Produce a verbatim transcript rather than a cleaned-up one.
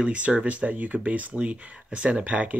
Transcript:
Service that you could basically send a package.